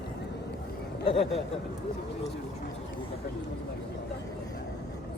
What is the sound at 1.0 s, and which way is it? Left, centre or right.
Speech, left.